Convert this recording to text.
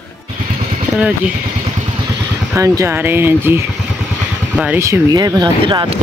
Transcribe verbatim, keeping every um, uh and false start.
चलो जी, हम जा रहे हैं जी। बारिश हुई है रात को।